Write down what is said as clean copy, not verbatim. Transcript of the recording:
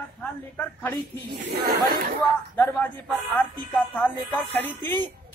थाल लेकर खड़ी थी। बड़ी बुआ दरवाजे पर आरती का थाल लेकर खड़ी थी।